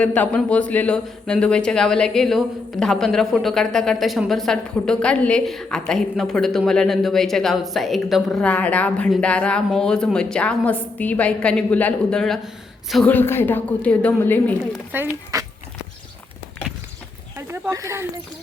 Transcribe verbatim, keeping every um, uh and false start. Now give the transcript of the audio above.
आपण पोहोचलेलो, नंदुबाईच्या गावाला गेलो. दहा पंधरा फोटो काढता काढता शंभर साठ फोटो काढले. आता इथनं पुढं तुम्हाला नंदुबाईच्या गावचा एकदम राडा, भंडारा, मौज मजा, मस्ती, बायकांनी गुलाल उधळला, सगळं काय दाखवते. दमले मी. पॉकेट आणलंस?